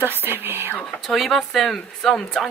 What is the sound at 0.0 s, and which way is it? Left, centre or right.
Whispering, right.